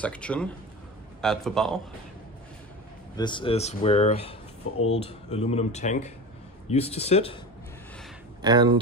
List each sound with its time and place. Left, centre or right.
0.0 s a man's voice: centre
3.2 s speech: centre
8.4 s speech: centre